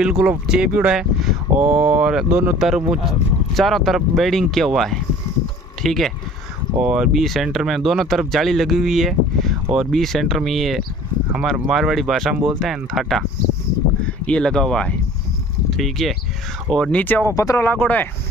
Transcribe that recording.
बिल्कुल चेपियोड़ो है और दोनों तरफ चारों तरफ बेडिंग किया हुआ है, ठीक है। और बीच सेंटर में दोनों तरफ जाली लगी हुई है और बीच सेंटर में ये हमारे मारवाड़ी भाषा में बोलते हैं थाटा, ये लगा हुआ है, ठीक है। और नीचे वो पतरो लागोड़ो है।